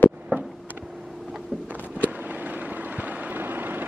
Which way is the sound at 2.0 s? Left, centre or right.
Right.